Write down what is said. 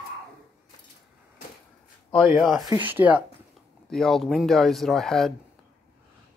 I fished out the old windows that I had.